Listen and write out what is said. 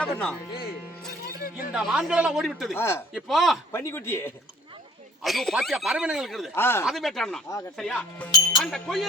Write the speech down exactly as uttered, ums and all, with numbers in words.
பண்ணோம்? இந்த மான்கள் எல்லாம் ஓடிவிட்டது. ஆ. இப்போ பன்னிக்குட்டி. அது பாத்தியா, பறவைகள் இருக்கிறது. ஆ. அது வேட்டாடணும், சரியா? அந்த கொய்ய.